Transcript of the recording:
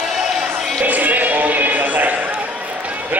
でお送りください。